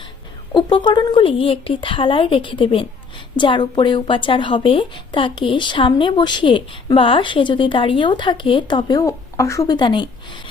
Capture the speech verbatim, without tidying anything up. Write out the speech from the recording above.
উপকরণগুলি একটি থালায় রেখে দেবেন। যার উপরে উপাচার হবে তাকে সামনে বসিয়ে, বা সে যদি দাঁড়িয়েও থাকে তবেও অসুবিধা নেই।